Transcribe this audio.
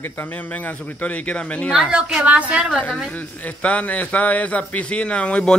Que también vengan suscriptores y quieran venir. Y más lo que va a hacer, ¿verdad? También. Está esa piscina muy bonita.